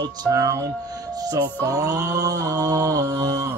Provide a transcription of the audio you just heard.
Town so far.